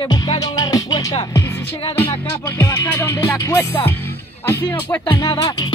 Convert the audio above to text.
Buscaron la respuesta y si llegaron acá porque bajaron de la cuesta. Así no cuesta nada.